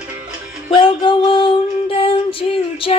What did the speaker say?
Well, go on down to